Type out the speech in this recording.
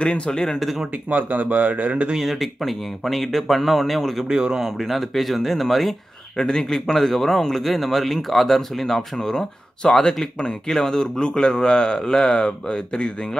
அக்ரின்னு சொல்லி ரெண்டுத்துக்குமே tick mark, அந்த ரெண்டுத்துக்கும் வந்து டிக் பண்ணிக்கிங்க. பண்ணிக்கிட்டு பண்ண உடனே உங்களுக்கு எப்படி வரும் அப்படின்னா, அந்த பேஜ் வந்து இந்த மாதிரி ரெண்டுத்தையும் கிளிக் பண்ணதுக்கப்புறம் உங்களுக்கு இந்த மாதிரி லிங்க் ஆதார்னு சொல்லி இந்த ஆப்ஷன் வரும். ஸோ அதை கிளிக் பண்ணுங்கள். கீழே வந்து ஒரு ப்ளூ கலரில் தெரியுதுங்களா?